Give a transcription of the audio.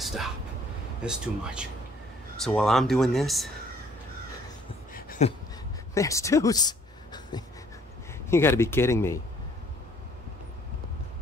Stop. That's too much. So while I'm doing this, there's Deuce. You gotta be kidding me.